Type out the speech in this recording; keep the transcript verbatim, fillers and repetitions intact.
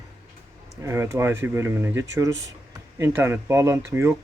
Evet, Wi-Fi bölümüne geçiyoruz. İnternet bağlantım yok.